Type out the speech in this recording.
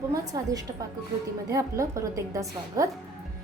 अनुपमा स्वादिष्ट पाककृतीमध्ये आपलं परत एकदा स्वागत.